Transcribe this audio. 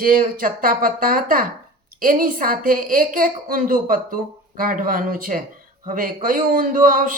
જે ચત્તા પત્તા હતા એની સાથે એક એક ઊંધું પત્તું કાઢવાનું છે. હવે કયું ઊંધું આવશે?